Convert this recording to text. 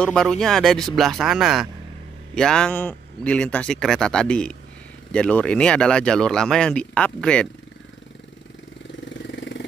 Jalur barunya ada di sebelah sana yang dilintasi kereta tadi. Jalur ini adalah jalur lama yang di-upgrade.